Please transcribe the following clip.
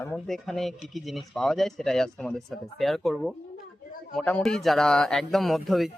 তার মধ্যে এখানে কি কি জিনিস পাওয়া যায় সেটাই আজ তোমাদের সাথে শেয়ার করব। মোটামুটি যারা একদম মধ্যবিত্ত।